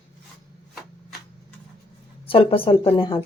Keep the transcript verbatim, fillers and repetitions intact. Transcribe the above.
ಸ್ವಲ್ಪ ಸ್ವಲ್ಪನೇ ಹಾಕಿ.